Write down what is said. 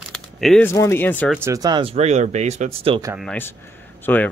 It is one of the inserts, so it's not his regular base, but it's still kind of nice. So we have